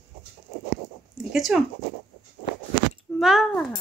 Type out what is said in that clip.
দেখেছো? বাহ।